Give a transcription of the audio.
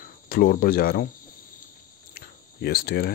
Floor पर जा रहा हूँ। ये स्टेयर है।